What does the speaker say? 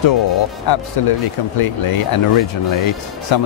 Absolutely, completely and originally some